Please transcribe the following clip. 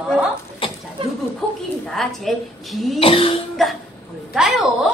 자, 누구 코끼리가 제일 긴가 볼까요?